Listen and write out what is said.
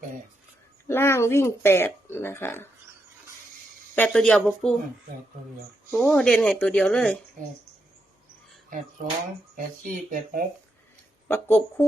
8 ล่างวิ่ง8นะคะ8ตัวเดียวบ่ปู 8ตัวเดียว โอ้เด่นให้ตัวเดียวเลย 8 82 84 86 ประกบคู่